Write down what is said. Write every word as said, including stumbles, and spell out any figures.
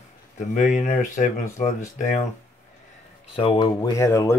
The Millionaire Sevens let us down. So we had a lose.